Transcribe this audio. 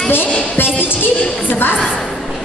Две песнички за вас.